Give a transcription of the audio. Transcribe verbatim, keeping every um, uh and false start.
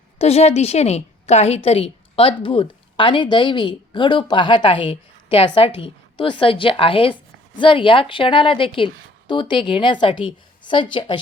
तुझ्या दिशेने काहीतरी अद्भुत आणि दैवी घडू पाहत आहे. त्यासाठी तू सज्ज आहेस? जर या क्षणाला देखील तू ते घेण्यासाठी सज्ज.